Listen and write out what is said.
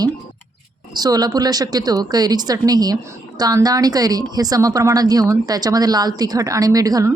सोलापूरला शक्यतो कैरीची चटणी ही कांदा आणि कैरी हे समप्रमाणात घेऊन त्याच्यामध्ये लाल तिखट आणि मीठ घालून.